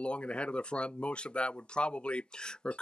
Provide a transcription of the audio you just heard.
Along and ahead of the front, most of that would probably